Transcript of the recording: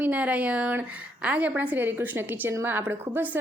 સ્વામિનારાયણ. આજ આપણા શ્રી હરિકૃષ્ણ કિચનમાં આપણે ખૂબ જ